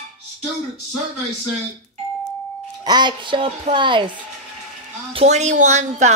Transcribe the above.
Student survey said. Actual price 21,000.